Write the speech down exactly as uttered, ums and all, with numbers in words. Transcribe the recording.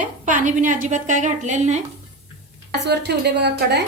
पाणी बिणी अजिबात काय घातलेलं नाही. गॅसवर ठेवले बघा कढाई.